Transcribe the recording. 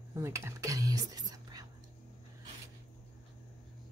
I'm like, I'm gonna use this umbrella.